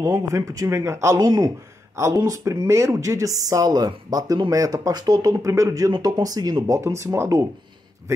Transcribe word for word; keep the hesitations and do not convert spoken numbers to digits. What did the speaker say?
Longo, vem pro time, vem. Aluno, alunos, primeiro dia de sala, batendo meta. Pastor, tô no primeiro dia, não tô conseguindo. Bota no simulador. Vem.